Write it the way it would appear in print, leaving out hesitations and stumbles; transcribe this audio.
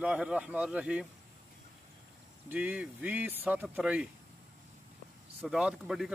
اللہ الرحمن الرحیم۔ جی، 20/7/23 سادات کبڈی۔